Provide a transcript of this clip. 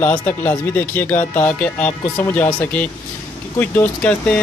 Last तक लाजमी देखिएगा ताकि आपको समझ आ सके कि कुछ दोस्त कहते हैं।